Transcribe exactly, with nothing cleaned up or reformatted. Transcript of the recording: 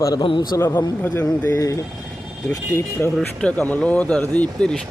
పరమం సులభం భజంతే. దృష్టి ప్రహృష్ట కమలోదరదీప్తిరిష్ట.